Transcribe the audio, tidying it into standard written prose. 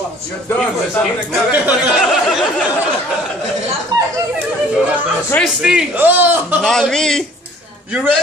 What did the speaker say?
You're done. Christy! Oh! Not me. You ready?